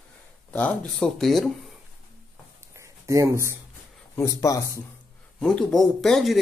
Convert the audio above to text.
tá? De solteiro. Temos um espaço muito bom. O pé direito.